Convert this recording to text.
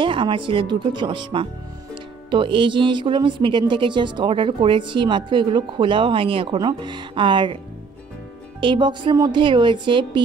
আমার ছেলের দুটো চশমা। তো এই জিনিসগুলো আমি স্মিটেন থেকে জাস্ট অর্ডার করেছি মাত্র, এগুলো খোলাও হয়নি এখনও। আর এই বক্সের মধ্যে রয়েছে।